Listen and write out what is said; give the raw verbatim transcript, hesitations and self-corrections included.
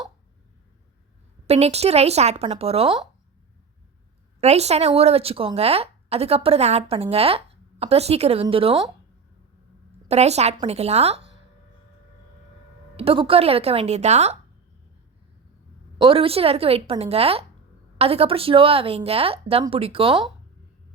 இப்போ next rice add பண்ண போகிறோம். ரைஸ் தானே ஊற வச்சுக்கோங்க, அதுக்கப்புறம் இதை ஆட் பண்ணுங்கள். அப்போ தான் சீக்கிரம் வெந்துடும். இப்போ ரைஸ் ஆட் பண்ணிக்கலாம். இப்போ குக்கரில் வைக்க வேண்டியது தான். ஒரு விசில் வரைக்கும் வெயிட் பண்ணுங்கள். அதுக்கப்புறம் ஸ்லோவாக வைங்க, தம் பிடிக்கும்.